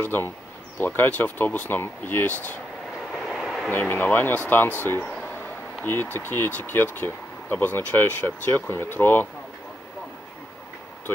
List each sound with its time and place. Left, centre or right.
0.0 s speech: left
3.1 s vehicle: centre
3.7 s speech: left